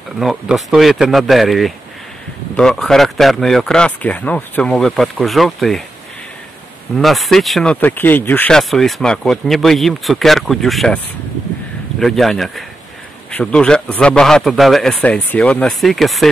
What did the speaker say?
Ну, достоїти на дереві до характерної окраски, ну, в цьому випадку жовтої, насичено такий дюшесовий смак, от ніби їм цукерку дюшес, льодяняк, що дуже забагато дали есенції. От настільки сильно.